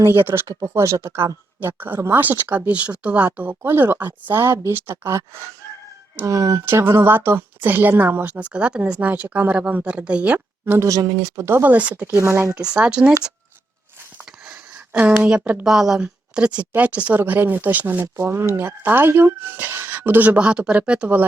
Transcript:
Є трошки похожа така, як ромашечка, більш жовтуватого кольору, а це більш така червонувато-цегляна, можна сказати. Не знаю, чи камера вам передає. Ну, дуже мені сподобалося такий маленький саджанець. Я придбала 35 чи 40 гривень, точно не пам'ятаю, бо дуже багато перепитувала.